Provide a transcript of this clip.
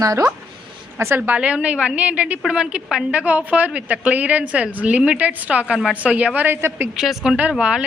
అసలు భలే ఉన్నాయి ఇవన్నీ. ఏంటంటే ఇప్పుడు మనకి పండగ offer with clearance sales, limited stock అనమాట. సో ఎవరైతే పిక్ చేసుకుంటారో వాళ్ళే.